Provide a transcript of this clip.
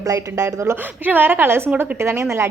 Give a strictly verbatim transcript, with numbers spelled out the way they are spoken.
ആയിട്ടുണ്ടായിരുന്നുള്ളൂ. പക്ഷേ വേറെ കളേഴ്സും കൂടെ കിട്ടിയതാണെങ്കിൽ നല്ല.